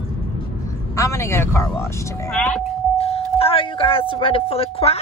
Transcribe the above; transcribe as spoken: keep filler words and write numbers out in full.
I'm gonna get a car wash today. Are you guys ready for the crack?